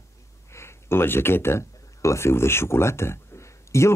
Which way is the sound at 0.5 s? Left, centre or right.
Left.